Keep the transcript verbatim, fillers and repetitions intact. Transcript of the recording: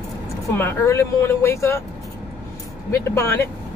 For my early morning wake up with the bonnet.